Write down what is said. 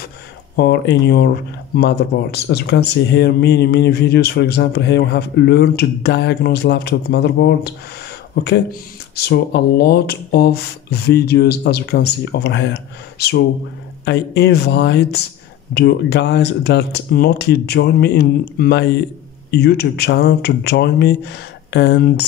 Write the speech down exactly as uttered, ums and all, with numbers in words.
or in your motherboards. As you can see here, many many videos. For example, here we have learn to diagnose laptop motherboard. Okay, so a lot of videos as you can see over here. So I invite the guys that not yet join me in my YouTube channel to join me and.